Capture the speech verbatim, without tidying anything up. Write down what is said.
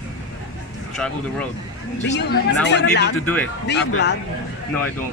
Travel the world. Do you, do you Now I'm able to do it. Do you After- vlog? No, I don't.